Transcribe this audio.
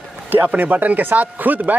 कि अपने बटन के साथ खुद।